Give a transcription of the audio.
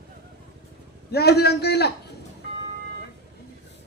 Yao te yang kai lak.